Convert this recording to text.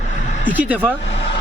İki defa.